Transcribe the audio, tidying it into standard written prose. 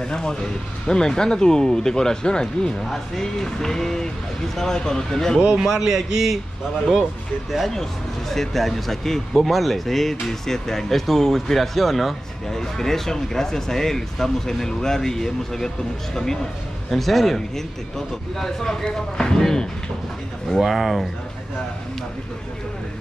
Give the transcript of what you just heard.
Tenemos. Me encanta tu decoración aquí, ¿no? Ah, sí. Aquí estaba cuando tenía Bob Marley aquí. Estaba los 17 años, 17 años aquí. Bob Marley. Sí, 17 años. Es tu inspiración, ¿no? Inspiration, gracias a él estamos en el lugar y hemos abierto muchos caminos. ¿En serio? Para mi gente, todo. Wow. Ahí está un.